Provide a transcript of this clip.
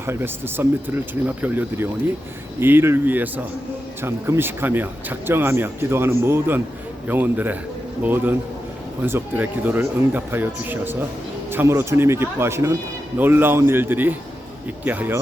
Harvest Summit를 주님 앞에 올려드리오니 이 일을 위해서 참 금식하며 작정하며 기도하는 모든 영혼들의 모든 권속들의 기도를 응답하여 주셔서 참으로 주님이 기뻐하시는 놀라운 일들이 있게 하여.